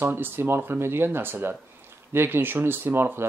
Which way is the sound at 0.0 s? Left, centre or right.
Right.